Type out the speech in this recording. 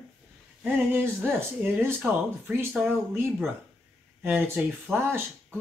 And it is this. It is called Freestyle Libre. And it's a flash.